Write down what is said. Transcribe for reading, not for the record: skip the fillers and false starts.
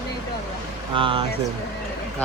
ആ ശരി.